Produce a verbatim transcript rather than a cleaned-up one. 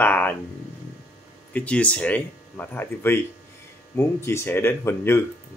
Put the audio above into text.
Là cái chia sẻ mà Thái ti vi muốn chia sẻ đến Huỳnh Như.